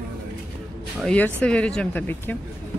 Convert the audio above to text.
Yerse vereceğim tabii ki.